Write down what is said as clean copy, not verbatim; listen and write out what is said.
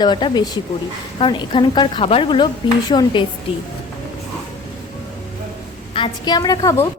দাওয়াটা বেশি করি, কারণ এখানকার খাবারগুলো ভীষণ টেস্টি। আজকে আমরা খাবো।